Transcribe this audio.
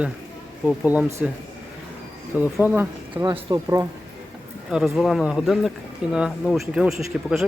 По поломці телефона 13 Pro. Розвела на годинник і на наушники. Наушнички покажи.